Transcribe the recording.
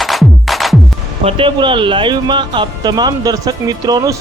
ફતેપુરા લાઈવમાં આપ તમામ દર્શક મિત્રોનું.